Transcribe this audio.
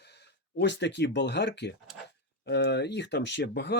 Ось такі болгарки. Їх там ще багато.